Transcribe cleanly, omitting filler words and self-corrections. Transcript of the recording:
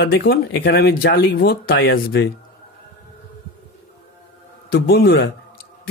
দেখুন, এখানে আমি যা লিখবো তাই আসবে। তো বন্ধুরা,